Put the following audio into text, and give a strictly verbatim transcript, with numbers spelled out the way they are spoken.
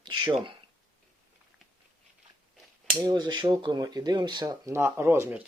Що? Ми його защолкуємо і дивимося на розмір.